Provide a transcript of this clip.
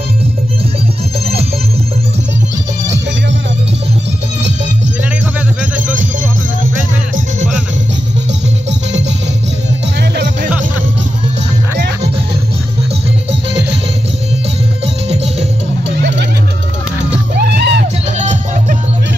ये लड़के को भेज, भेज, इसको वापस भेज, भेज, भेज, बोलो ना।